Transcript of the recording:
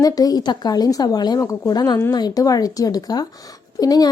എന്നിട്ട് ഈ തക്കാളിയും സവാളയും ഒക്കെ കൂടെ നന്നായിട്ട് വഴറ്റിയെടുക്കുക. പിന്നെ ഞാൻ